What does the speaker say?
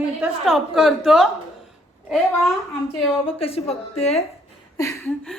इथं स्टॉप करतो. ए वा, आमचे एवा बघ कशी बघते.